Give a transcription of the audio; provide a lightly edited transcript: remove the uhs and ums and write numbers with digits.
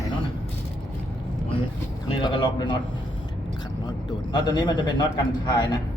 น็อตนะ นี่เราก็ล็อกด้วยน็อต ขันน็อตตัว น็อตตัวนี้มันจะเป็นน็อตกันคายนะ